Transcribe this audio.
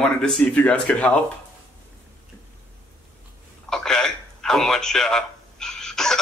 Wanted to see if you guys could help. Okay. How much?